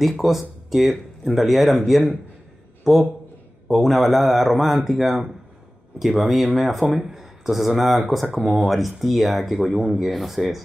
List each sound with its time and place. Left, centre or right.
0.2 s speech: centre
2.8 s a man's voice: centre